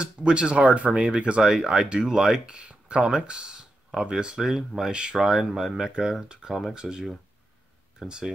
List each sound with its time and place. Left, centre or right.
0.0 s speech: right
1.4 s speech: centre
4.4 s speech: centre